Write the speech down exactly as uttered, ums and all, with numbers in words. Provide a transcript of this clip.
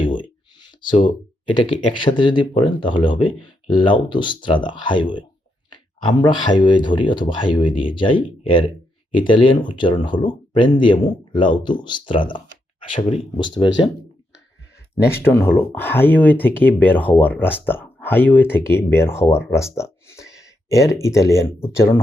Highway. So এটাকে একসাথে যদি পড়েন তাহলে হবে লাউতোস্ত্রাদা, হাইওয়ে। আমরা হাইওয়ে ধরি অথবা হাইওয়ে দিয়ে যাই, এর ইতালিয়ান উচ্চারণ হলো প্রেন্দিয়ামো লাউতোস্ত্রাদা। আশা করি বুঝতে পেরেছেন। নেক্সট ওয়ান হলো হাইওয়ে থেকে বের হওয়ার রাস্তা। হাইওয়ে থেকে বের হওয়ার রাস্তা, এর ইতালিয়ান উচ্চারণ।